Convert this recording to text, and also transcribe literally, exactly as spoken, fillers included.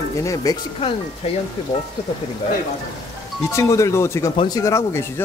얘네 Mexican giant musk turtle인가요? 네, 맞아요. 이 친구들도 지금 번식을 하고 계시죠?